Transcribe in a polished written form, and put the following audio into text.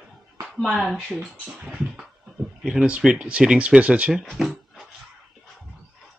মানানসই। এখানে sitting space আছে।